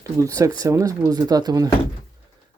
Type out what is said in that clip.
Тут буде секція вниз, будуть злітати вони.